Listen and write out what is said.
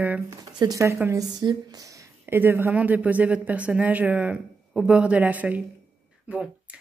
C'est de faire comme ici et de vraiment déposer votre personnage au bord de la feuille. Bon.